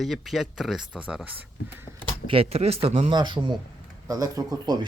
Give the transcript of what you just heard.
Є 5300 зараз. 5300 на нашому електрокотлові.